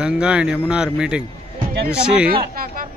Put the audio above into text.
Ganga and Yamuna are meeting. You see.